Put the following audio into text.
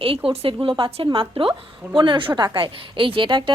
এই কোর্সেটগুলো পাচ্ছেন মাত্র 1500 টাকায়। এই যে এটা একটা।